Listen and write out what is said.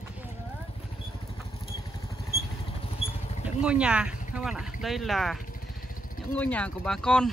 Những ngôi nhà các bạn ạ, đây là những ngôi nhà của bà con.